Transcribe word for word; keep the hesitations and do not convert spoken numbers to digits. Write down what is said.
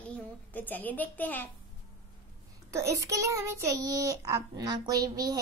हूँ, तो चलिए देखते हैं। तो इसके लिए हमें चाहिए अपना कोई भी।